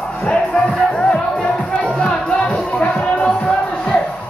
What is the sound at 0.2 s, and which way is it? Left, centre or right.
Music, centre.